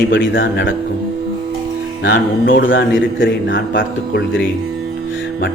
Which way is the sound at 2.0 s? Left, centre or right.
Left.